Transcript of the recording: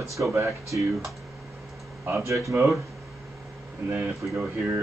Let's go back to object mode, and then if we go here